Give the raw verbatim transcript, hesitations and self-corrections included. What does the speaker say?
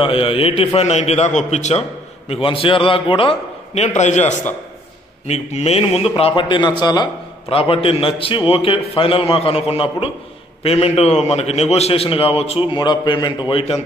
Eighty five ninety దాకా ఒప్పించాం. మీకు one CR దాకా కూడా నేను ట్రై చేస్తాను. మీకు మెయిన్ ముందు ప్రాపర్టీ నచ్చాలా, ప్రాపర్టీ నచ్చి ఓకే ఫైనల్ మాకు అనుకున్నప్పుడు పేమెంట్ మనకి నెగోషియేషన్ కావచ్చు, mode of payment white.